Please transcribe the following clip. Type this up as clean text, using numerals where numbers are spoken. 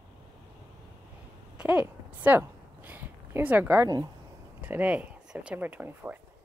Okay, so here's our garden today, September 24th.